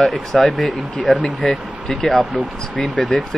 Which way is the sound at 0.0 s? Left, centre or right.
Centre.